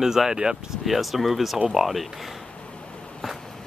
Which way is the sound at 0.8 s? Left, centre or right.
Centre.